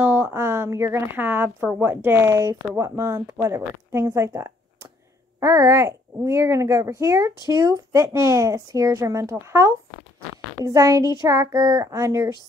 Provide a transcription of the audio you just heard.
You're going to have for what day, for what month, whatever, things like that. All right, we are going to go over here to fitness. Here's your mental health, anxiety tracker,